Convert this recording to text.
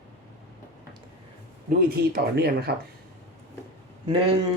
ดูอีกทีต่อเนื่องนะครับ 1